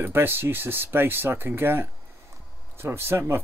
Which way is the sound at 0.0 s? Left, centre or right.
Right.